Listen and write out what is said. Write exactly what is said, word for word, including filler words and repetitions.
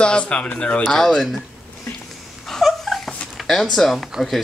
Most common in the early church. Alan. Anselm. Okay.